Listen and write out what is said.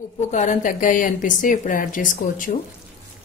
ఉప్పు కారం తగ్గాయి అనిపిస్తే ఇప్పుడు యాడ్ చేసుకోవచ్చు.